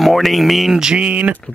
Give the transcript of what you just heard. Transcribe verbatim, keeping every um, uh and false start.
Morning, Mean Gene.